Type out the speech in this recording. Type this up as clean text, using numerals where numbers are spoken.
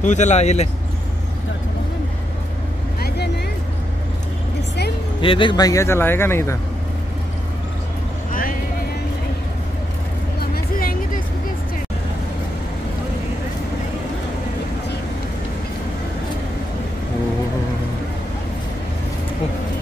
तू चला ये ले। ये देख भैया चलाएगा नहीं था। वहाँ से जाएंगे तो इसको कैसे?